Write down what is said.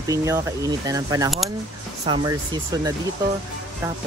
Nyo, kainit na ng panahon, summer season na dito. Tapos,